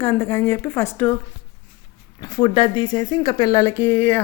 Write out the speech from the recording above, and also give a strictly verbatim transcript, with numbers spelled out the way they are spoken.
అందుకని చెప్పి first food అది తీసేసి ఇంకా పిల్లలకి.